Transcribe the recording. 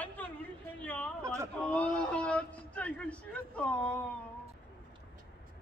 완전 우리 편이야. 완전. 와, 진짜 이건 심했다.